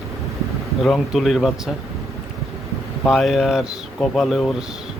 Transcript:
রং তুলির বাচ্চা, পায়ে আর কপালে ওর।